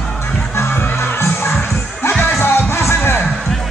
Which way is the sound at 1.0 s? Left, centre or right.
Left.